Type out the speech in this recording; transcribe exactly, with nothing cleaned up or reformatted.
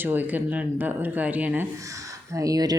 ചോദിക്കുന്നുണ്ട് ഒരു കാര്യമാണ് ഈ ഒരു.